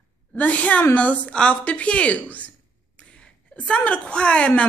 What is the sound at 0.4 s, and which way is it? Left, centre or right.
A woman's voice, left.